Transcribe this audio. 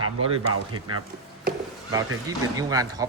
300ด้วยบาวเทคนะครับ บาวเทค21นิ้วงานท็อป